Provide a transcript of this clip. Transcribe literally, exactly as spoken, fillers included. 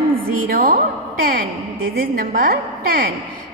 Zero ten. This is number ten.